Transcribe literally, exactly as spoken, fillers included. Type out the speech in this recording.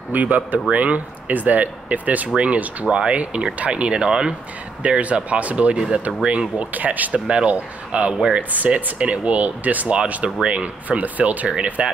Lube up the ring is that if this ring is dry and you're tightening it on, there's a possibility that the ring will catch the metal uh, where it sits and it will dislodge the ring from the filter. And if that